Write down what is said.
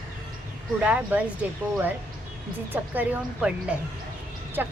कुडाळ बस डेपोवर जी चक्कर येऊन पडलंय.